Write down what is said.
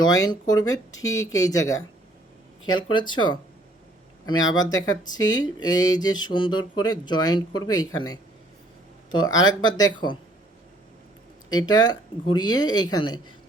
Join করবে ঠিক এই জায়গা, খেয়াল করেছো? আমি আবার দেখাচ্ছি, এই যে সুন্দর করে জয়েন করবে এইখানে। তো আরেকবার দেখো, এটা ঘুরিয়ে এইখানে।